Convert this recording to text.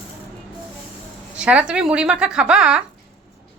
সারা, তুমি মুড়ি মাখা খাবা?